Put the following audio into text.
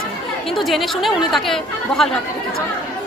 কিন্তু জেনে শুনে উনি তাকে বহাল রেখেছেন।